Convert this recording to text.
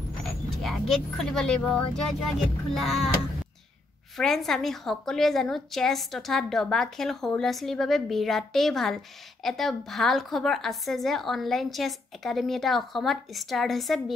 এতিয়া গেট খুলিব লাগিব। যোৱা যোৱা, গেট খোলা। ফ্ৰেণ্ডছ, আমি সকলোৱে জানো চেছ তথা দবা খেল সৰু ল'ৰা ছোৱালীৰ বাবে বিৰাটেই ভাল। এটা ভাল খবৰ আছে যে অনলাইন চেছ একাডেমি এটা অসমত ষ্টাৰ্ট হৈছে।